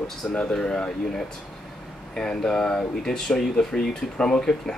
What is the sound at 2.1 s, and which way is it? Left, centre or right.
Speech, centre.